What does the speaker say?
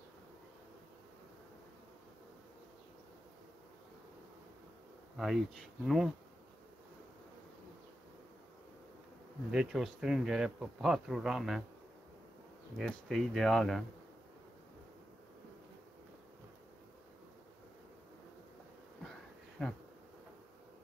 Aici nu. Deci o strângere pe 4 rame este ideală. Așa.